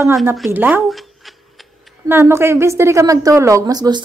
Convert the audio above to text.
Nga napilaw. Nano kay imbis diri ka magtulog, mas gusto.